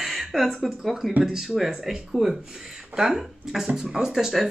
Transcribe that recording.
Da hat's gut gerochen über die Schuhe, ist echt cool. Dann, also zum Austesten.